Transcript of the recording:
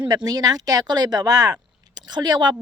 แบบนี้นะ แกก็เลยแบบว่าเขาเรียกว่า